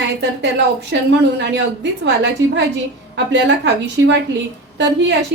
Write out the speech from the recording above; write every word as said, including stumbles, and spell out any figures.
तर त्याला ऑप्शन म्हणून आणि अगदीच वालाची भाजी आपल्याला खावीशी वाटली तर ही अशी.